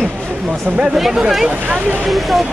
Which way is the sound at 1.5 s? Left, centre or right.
Right.